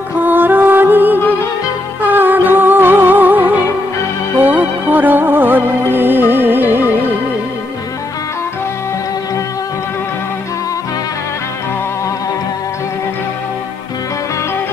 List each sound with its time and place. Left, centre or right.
0.2 s music: right